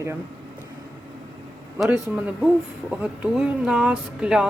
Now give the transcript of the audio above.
Рис у мене був, готую на склянку.